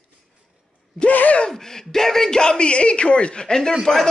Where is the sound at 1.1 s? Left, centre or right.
Left.